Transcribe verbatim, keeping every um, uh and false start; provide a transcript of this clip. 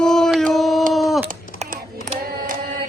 You.